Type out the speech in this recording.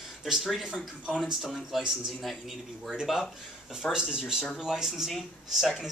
There's three different components to Lync licensing that you need to be worried about. The first is your server licensing, second